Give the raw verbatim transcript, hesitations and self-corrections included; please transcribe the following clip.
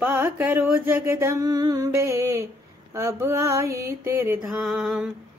करो जगदम्बे, अब आई तेरे धाम।